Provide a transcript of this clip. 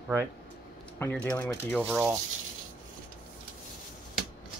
right? When you're dealing with the overall.